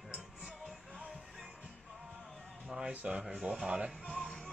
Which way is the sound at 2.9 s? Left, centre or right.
Right.